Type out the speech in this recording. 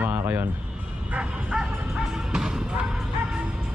Mga kayon.